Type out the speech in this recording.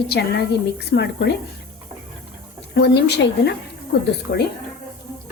ಚೆನ್ನಾಗಿ ಮಿಕ್ಸ್ ಮಾಡ್ಕೊಳ್ಳಿ. ಒಂದು ನಿಮಿಷ ಇದನ್ನು ಕುದಿಸ್ಕೊಳ್ಳಿ.